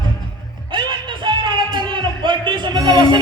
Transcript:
50,000 ಹಣ ತಂದಿದ್ದನು, ಬಡ್ಡಿ ಸಮೇತ ವಸೂಲಿ.